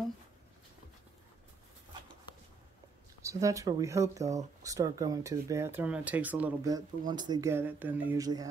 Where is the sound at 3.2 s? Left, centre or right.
Centre.